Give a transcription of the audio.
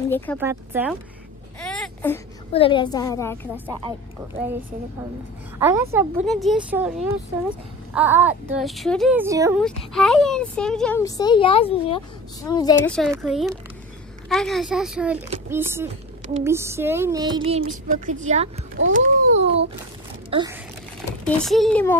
Diye kapattım. Bu da biraz daha ağır arkadaşlar. Ay, böyle şey olmaz. Arkadaşlar bu ne diye soruyorsanız, aa dur şurada yazıyormuş. Her yeri seveceğim bir şey yazmıyor. Şunun üzerine şöyle koyayım. Arkadaşlar şöyle bir şey neyliymiş bakacağım. Oo, yeşil limon.